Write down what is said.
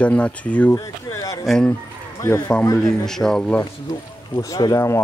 Jannah to you and your family, inshallah. Wassalamu.